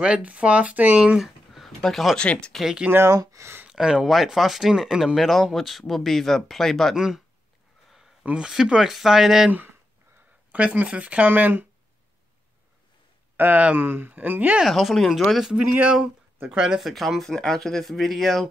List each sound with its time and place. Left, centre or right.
0.0 s speech: centre
1.2 s a sound: centre
1.8 s speech: centre
3.1 s speech: right
3.7 s speech: centre
7.9 s a sound: centre
8.3 s speech: centre
10.5 s speech: right
13.4 s speech: right
14.6 s speech: centre
15.8 s speech: centre
16.8 s speech: centre